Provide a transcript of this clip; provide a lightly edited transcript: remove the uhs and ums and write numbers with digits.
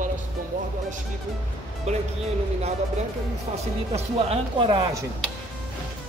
Elas bombordo, elas ficam branquinha, iluminada branca, e facilita a sua ancoragem.